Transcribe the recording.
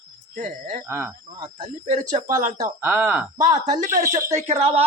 అంటే మా తల్లి పేరు చెప్పాలంటావు. మా తల్లి పేరు చెప్తే ఇక్కడ రావా?